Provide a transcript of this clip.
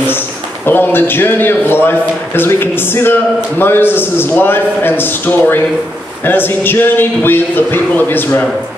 Along the journey of life as we consider Moses' life and story and as he journeyed with the people of Israel.